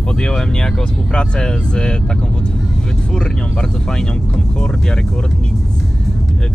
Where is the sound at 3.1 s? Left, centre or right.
Centre.